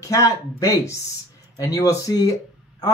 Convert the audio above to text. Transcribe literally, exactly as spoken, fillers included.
Cat base, and you will see